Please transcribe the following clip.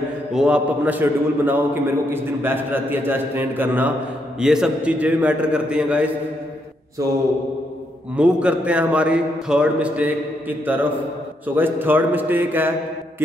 वो आप अपना शेड्यूल बनाओ कि मेरे को किस दिन बेस्ट रहती है चेस्ट ट्रेन करना, ये सब चीज़ें भी मैटर करती हैं guys. So move करते हैं हमारी थर्ड मिस्टेक की तरफ। So guys third mistake है कि